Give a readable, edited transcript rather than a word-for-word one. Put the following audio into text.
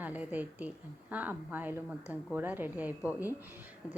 రాలేదేంటి అని. ఆ అమ్మాయిలు మొత్తం కూడా రెడీ అయిపోయి.